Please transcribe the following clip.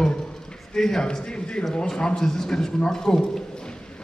Det her, hvis det er en del af vores fremtid, så skal det sgu nok gå.